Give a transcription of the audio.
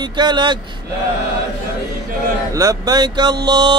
لك. لا شريك لك. لبيك.